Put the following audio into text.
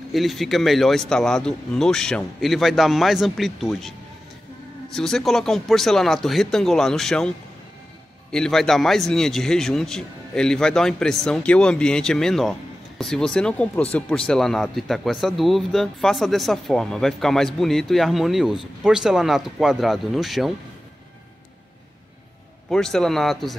Ele fica melhor instalado no chão, ele vai dar mais amplitude. Se você colocar um porcelanato retangular no chão, ele vai dar mais linha de rejunte, ele vai dar uma impressão que o ambiente é menor. Se você não comprou seu porcelanato e está com essa dúvida, faça dessa forma, vai ficar mais bonito e harmonioso. Porcelanato quadrado no chão, porcelanatos